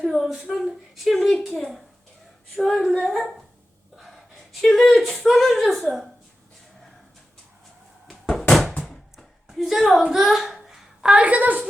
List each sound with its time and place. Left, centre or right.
0.0 s a woman's voice: centre
3.9 s gasp: centre
4.6 s a woman's voice: centre
8.3 s a sound: centre
10.1 s a child's voice: centre
11.0 s a woman's voice: right